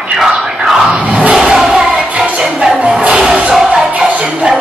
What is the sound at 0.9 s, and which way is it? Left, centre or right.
Crowd, right.